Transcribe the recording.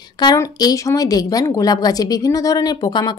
কারণ এই সময় দেখবেন গোলাপ গাছে বিভিন্ন ধরনের পোকামাকড়।